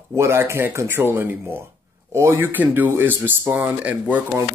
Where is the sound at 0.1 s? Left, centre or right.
Right.